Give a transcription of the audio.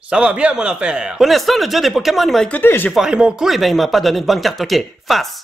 Ça va bien, mon affaire. Pour l'instant, le dieu des Pokémon, il m'a écouté. J'ai foiré mon coup, et ben il m'a pas donné de bonne carte. Ok, face.